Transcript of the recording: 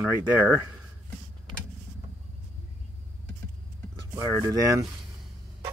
Right there. Just wired it in.